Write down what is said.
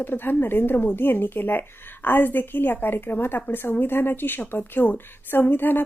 पंतप्रधान नरेंद्र मोदी यांनी केलाय. आज देखील या कार्यक्रमात आपण संविधानाची शपथ घेऊन संविधाना.